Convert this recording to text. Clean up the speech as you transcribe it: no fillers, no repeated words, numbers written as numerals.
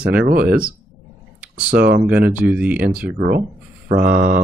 Integral is. So I'm going to do the integral from